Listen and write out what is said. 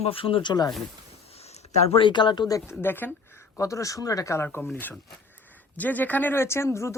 সুন্দর চলে আসবে। তারপর এই কালারটাও দেখেন কতটা সুন্দর একটা কালার কম্বিনেশন। যে যেখানে রয়েছেন দ্রুত।